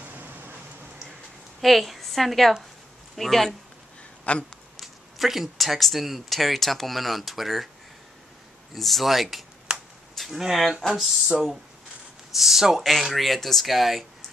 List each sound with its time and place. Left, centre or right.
0.0 s rain: right
1.6 s a woman's voice: centre
4.3 s speech: left
4.7 s speech: centre
8.7 s speech: centre
9.7 s a sound: centre
10.1 s a sound: centre
10.4 s speech: centre